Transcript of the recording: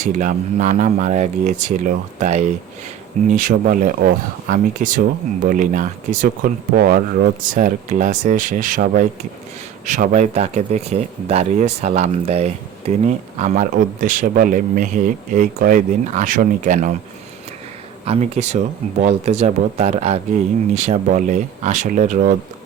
ছিলাম, নানা মারা গিয়েছিল তাই। নিশো বলে, ওহ। আমি কিছু বলি না। কিছুক্ষণ পর রোদ স্যার ক্লাসে এসে সবাই তাকে দেখে দাঁড়িয়ে সালাম দেয়। তিনি আমার উদ্দেশ্যে বলে, মেহেক এই কয়দিন আসনি কেন? আমি কিছু বলতে যাব তার আগেই নিশা বলে, আসলে রোদ।